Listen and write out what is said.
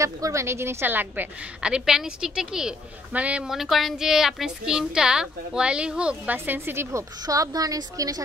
করবেন, এই জিনিসটা লাগবে। আর এই প্যান স্টিকটা কি, মানে মনে করেন যে আপনার স্কিনটা অয়েলি হোক বা সেন্সিটিভ হোক, সব ধরনের স্কিনের সাথে।